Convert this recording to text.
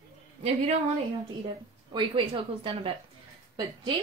If you don't want it, you have to eat it. Or you can wait till it cools down a bit. But James.